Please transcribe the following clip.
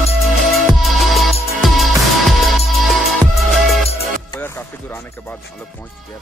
तो यार काफ़ी दूर आने के बाद हम लोग पहुँच चुके हैं।